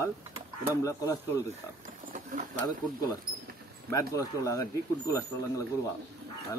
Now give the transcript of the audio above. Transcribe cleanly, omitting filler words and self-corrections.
உடம்புல கொலஸ்ட்ரால் இருக்காது. அது good cholesterol. Bad cholesterol அகற்றி குட் கொலஸ்ட்ரால் எங்களுக்கு உருவாகும். அதனால்.